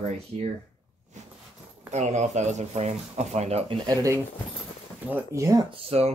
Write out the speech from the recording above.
Right here. I don't know if that was in frame. I'll find out in editing. But yeah, so.